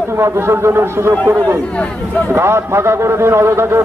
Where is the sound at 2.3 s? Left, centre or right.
Right.